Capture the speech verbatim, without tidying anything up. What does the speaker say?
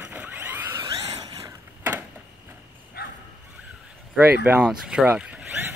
Great balanced truck.